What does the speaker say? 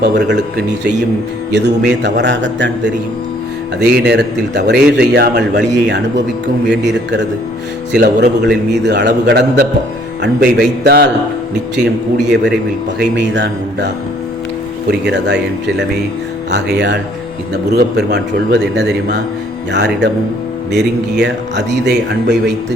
அவர்களுக்கு நீ செய்யும் எதுவுமே தவறாகத்தான் தெரியும். அதே நேரத்தில் தவறே செய்யாமல் வழியை அனுபவிக்கவும் வேண்டியிருக்கிறது. சில உறவுகளின் மீது அளவு கடந்த அன்பை வைத்தால் நிச்சயம் கூடிய விரைவில் பகைமைதான் உண்டாகும். புரிகிறதா என் செல்லமே? ஆகையால் இந்த முருகப்பெருமான் சொல்வது என்ன தெரியுமா? யாரிடமும் நெருங்கிய அதீத அன்பை வைத்து.